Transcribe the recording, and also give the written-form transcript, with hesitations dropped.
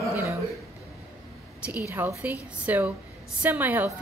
to eat healthy. So semi-healthy.